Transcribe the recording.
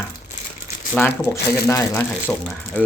ร้านเขาบอกใช้กันได้ ร้านขายส่งนะ